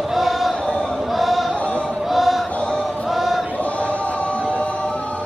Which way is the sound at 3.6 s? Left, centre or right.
Left.